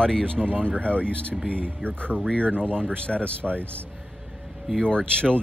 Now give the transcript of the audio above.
Body is no longer how it used to be. Your career no longer satisfies. Your children.